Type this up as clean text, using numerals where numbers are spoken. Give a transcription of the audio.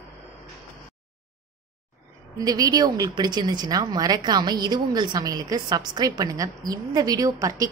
இந்த வீடியோ உங்களுக்கு பிடிச்சிருந்துச்சுன்னா மறக்காமல் இது உங்கள் சமையலுக்கு சப்ஸ்கிரைப் பண்ணுங்கள். இந்த வீடியோ.